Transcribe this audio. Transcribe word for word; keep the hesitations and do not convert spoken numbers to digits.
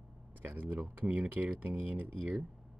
He's got his little communicator thingy in his ear.